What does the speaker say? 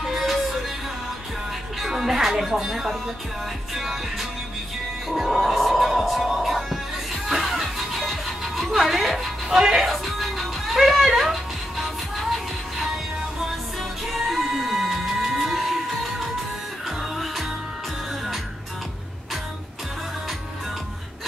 มึงไปหาเหรียญทองไหมเขาดิ มาแล้วเอาแล้ว ไม่ได้แล้ว